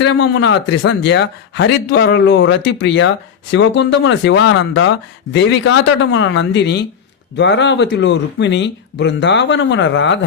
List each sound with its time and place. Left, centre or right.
0.0 s speech: left